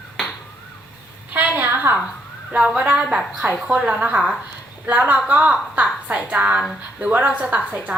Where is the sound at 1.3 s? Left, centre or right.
Right.